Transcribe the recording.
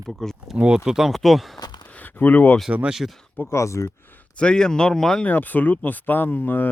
Покажу. От, то там хто хвилювався, значить, показую. Це є нормальний абсолютно стан.